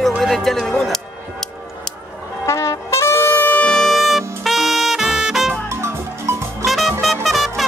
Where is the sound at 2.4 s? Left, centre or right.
Left.